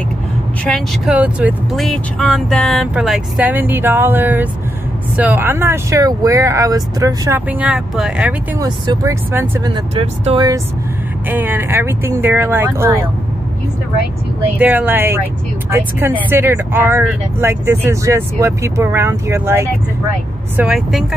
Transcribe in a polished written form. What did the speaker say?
Trench coats with bleach on them for like $70. So I'm not sure where I was thrift shopping at, but everything was super expensive in the thrift stores, and everything they're like, oh, use the right two lanes. They're like, it's considered art, like this is just what people around here like. Right. So I think